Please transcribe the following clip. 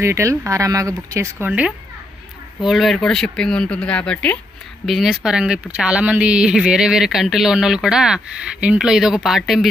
Retail ఆరామాగా book చేసుకోండి. World wide కూడా shipping ఉంటుంది కాబట్టి బిజినెస్ పరంగా ఇప్పుడు చాలామంది వేరే వేరే కంట్రీలో ఉన్న వాళ్ళు కూడా ఇంట్లో ఇది ఒక పార్ట్ టైం.